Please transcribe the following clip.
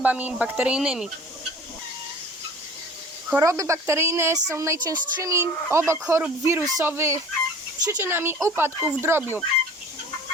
Chorobami bakteryjnymi. Choroby bakteryjne są najczęstszymi obok chorób wirusowych przyczynami upadków drobiu.